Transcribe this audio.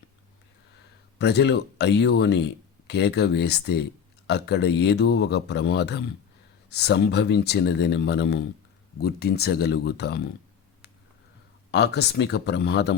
ప్రజలు అయ్యో అని కేక వేస్తే అక్కడ ఏదో ఒక ప్రమాదం సంభవించినదని మనము గుర్తించగలుగుతాము. ఆకస్మిక ప్రమాదం.